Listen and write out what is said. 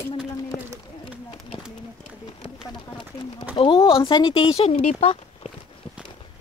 Man lang nila naglinis pa dito. Hindi pa nakarating, no? Oo, ang sanitation, hindi pa.